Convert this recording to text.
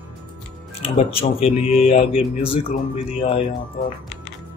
बच्चों के लिए आगे म्यूजिक रूम भी दिया है यहाँ पर।